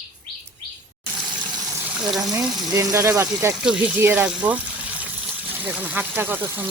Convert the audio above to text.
এবার আমি ব্লেন্ডারে বাটিটা একটু ভিজিয়ে রাখবো। দেখুন হাতটা কত সুন্দর।